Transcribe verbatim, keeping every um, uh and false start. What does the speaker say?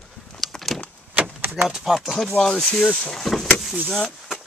Forgot to pop the hood while I was here, so let's do that.